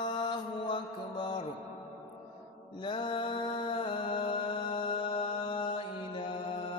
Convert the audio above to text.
أكبر. لا.